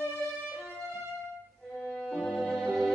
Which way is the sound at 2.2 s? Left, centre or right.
Left.